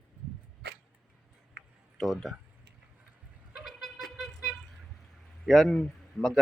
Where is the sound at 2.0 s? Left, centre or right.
Centre.